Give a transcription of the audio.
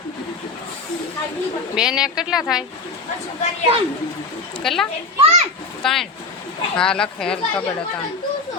બે ને એક કેટલા થાય? કેટલા? ત્રણ. હા, લખે હાલ તગડે ત્રણ.